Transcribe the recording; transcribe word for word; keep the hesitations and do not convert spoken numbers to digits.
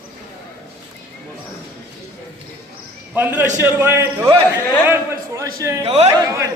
पंधराशे रुपये, सोळाशे.